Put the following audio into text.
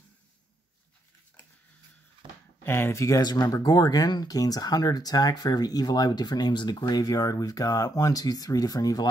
And if you guys remember Gorgon, gains 100 attack for every Evil Eye with different names in the graveyard. We've got 1, 2, 3 different Evil